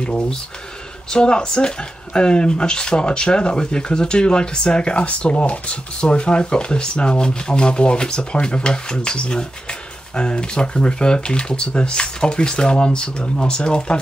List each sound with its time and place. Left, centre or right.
0.0 s speech: left